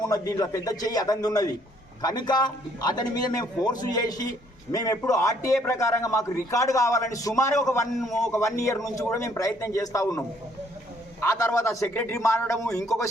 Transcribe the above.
ఉన్నది, దీంట్లో పెద్ద చెయ్యి అతనిది ఉన్నది. కనుక అతని మీద మేము ఫోర్సు చేసి మేము ఎప్పుడు ఆర్టీఐ ప్రకారంగా మాకు రికార్డు కావాలని సుమారు ఒక 1 ఇయర్ నుంచి కూడా మేము ప్రయత్నం చేస్తూ ఉన్నాము. ఆ తర్వాత సెక్రటరీ మారడము, ఇంకొక.